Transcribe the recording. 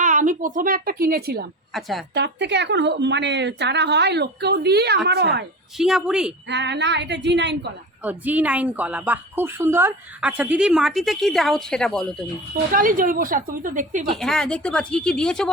আমি প্রথমে একটা কিনেছিলাম। আচ্ছা। তার থেকে এখন মানে চারা হয়, লোককেও দিই, আমারও হয়। সিঙ্গাপুরি? হ্যাঁ, না, এটা G9 কলা। ও, G9 কলা, বাহ খুব সুন্দর। আচ্ছা দিদি, মাটিতে কি দাও সেটা বলো তুমি। টোটালি জৈব সার, তুমি তো দেখতেই পাচ্ছ। হ্যাঁ দেখতে পাচ্ছি, কি কি দিয়েছো?